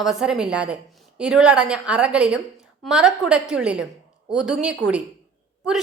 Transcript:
അവസരമില്ലാതെ ഇരുളടഞ്ഞ അറകളിലും മറക്കുടയ്ക്കുള്ളിലും ഒതുങ്ങിക്കൂടി.